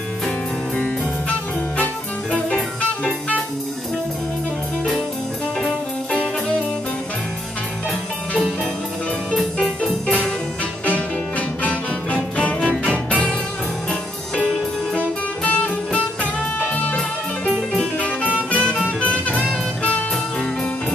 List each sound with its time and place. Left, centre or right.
2.3 s jazz: left
10.9 s music: left
15.4 s music: left
17.9 s music: left